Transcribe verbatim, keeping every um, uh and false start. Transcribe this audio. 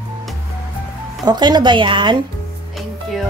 Okay na ba yan? Thank you.